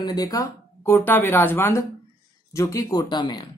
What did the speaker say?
हमने देखा कोटा बैराज बांध जो कि कोटा में है।